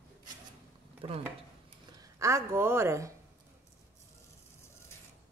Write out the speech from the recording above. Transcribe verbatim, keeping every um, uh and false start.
Pronto. Agora,